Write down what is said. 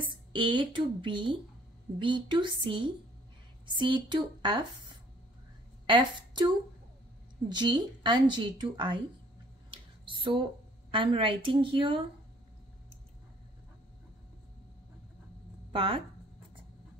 A to B, B to C, C to F, F to G and G to I. So I'm writing here path.